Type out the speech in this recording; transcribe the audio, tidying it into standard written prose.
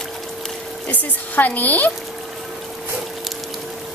This is honey.